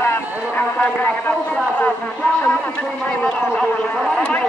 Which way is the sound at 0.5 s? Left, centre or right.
Centre.